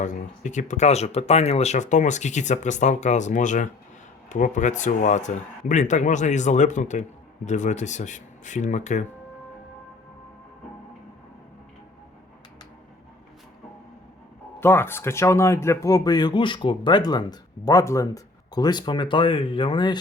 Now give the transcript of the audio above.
Тільки покажу, питання лише в тому, скільки ця приставка зможе пропрацювати. Блін, так можна і залипнути, дивитися фільмаки. Так, скачав навіть для проби ігрушку Badland. Badland. Колись пам'ятаю, я в неї.